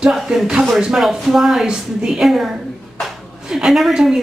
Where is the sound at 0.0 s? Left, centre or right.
Centre.